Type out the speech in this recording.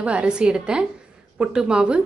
அரிசி எடுத்தேன். புட்டு மாவு.